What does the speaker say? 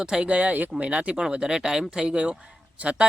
થઈ ગયા, એક મહિનાથી પણ વધારે ટાઈમ થઈ ગયો, છતાં.